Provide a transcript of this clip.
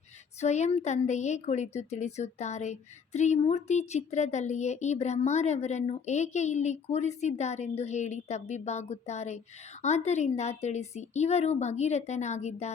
ಸ್ವಯಂ ತಂದೆಯೇ ಕುಳಿತು ತಿಳಿಸುತ್ತಾರೆ. ತ್ರಿಮೂರ್ತಿ ಚಿತ್ರದಲ್ಲಿಯೇ ಈ ಬ್ರಹ್ಮರವರನ್ನು ಏಕೆ ಇಲ್ಲಿ ಕೂರಿಸಿದ್ದಾರೆಂದು ಹೇಳಿ ತಬ್ಬಿಬ್ಬಾಗುತ್ತಾರೆ. ಆದ್ದರಿಂದ ತಿಳಿಸಿ, ಇವರು ಭಗೀರಥನಾಗಿದ್ದಾರೆ.